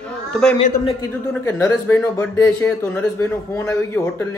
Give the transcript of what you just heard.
તો ભાઈ, મેં તમને કીધું હતું ને કે નરેશભાઈનો બર્થડે છે, તો નરેશભાઈનો ફોન આવી ગયો હોટલની.